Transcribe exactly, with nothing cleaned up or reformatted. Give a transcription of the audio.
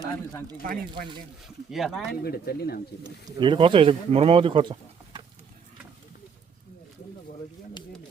इकडे खोचा, याच्या मुरमामध्ये खोचा.